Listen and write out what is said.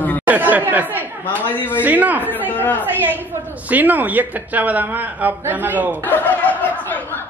मामा जी भाई सीनो सही आएगी फोटो। सीनो ये कच्चा बादाम है, आप गाना गाओ।